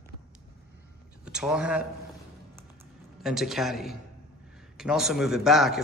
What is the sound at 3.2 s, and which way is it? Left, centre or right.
A man's voice, centre.